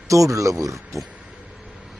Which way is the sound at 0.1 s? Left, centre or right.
Right.